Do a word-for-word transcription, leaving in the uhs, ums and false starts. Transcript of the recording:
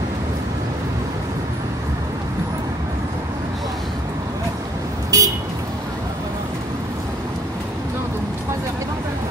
(no speech)